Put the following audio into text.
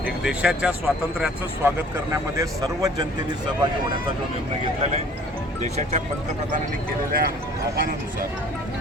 एक देशाच्या स्वातंत्र्याचं स्वागत करण्यामध्ये सर्व जनतेने सहभागी होण्याचा जो निर्णय घेतलेला आहे, देशाच्या पंतप्रधानांनी केलेल्या आव्हानानुसार.